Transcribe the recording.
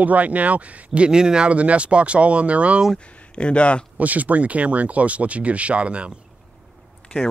Right now, getting in and out of the nest box all on their own. And let's just bring the camera in close, let you get a shot of them. Okay,